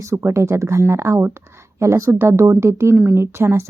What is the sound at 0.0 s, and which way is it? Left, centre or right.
A woman's voice, right.